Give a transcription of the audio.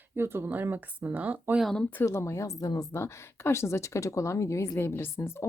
YouTube'un arama kısmına Oya Hanım tığlama yazdığınızda karşınıza çıkacak olan videoyu izleyebilirsiniz.